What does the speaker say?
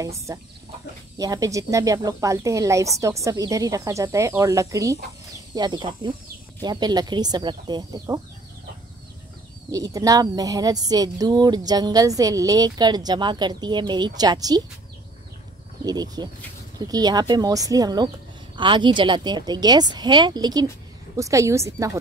हिस्सा। यहाँ पे जितना भी आप लोग पालते हैं लाइव स्टॉक सब इधर ही रखा जाता है। और लकड़ी, यहाँ दिखाती हूँ, यहाँ पे लकड़ी सब रखते हैं। देखो ये इतना मेहनत से दूर जंगल से लेकर जमा करती है मेरी चाची। ये देखिए, क्योंकि यहाँ पे मोस्टली हम लोग आग ही जलाते हैं। गैस है लेकिन उसका यूज़ इतना होता।